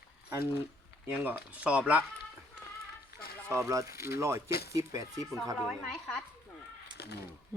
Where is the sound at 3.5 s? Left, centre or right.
Right.